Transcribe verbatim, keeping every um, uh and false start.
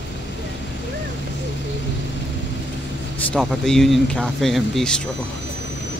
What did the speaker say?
Stop at the Union Cafe and Bistro.